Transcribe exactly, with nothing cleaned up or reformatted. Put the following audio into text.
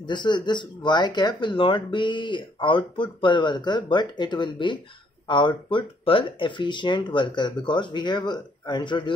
This is this Y cap will not be output per worker, but it will be output per efficient worker, because we have introduced.